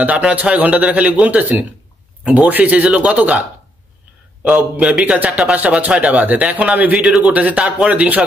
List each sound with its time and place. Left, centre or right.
0.0 s speech: right
4.7 s speech: centre